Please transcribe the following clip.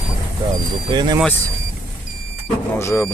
Так, зупинимось. Може.